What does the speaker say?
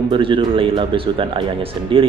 Berjudul Leila besutan ayahnya sendiri.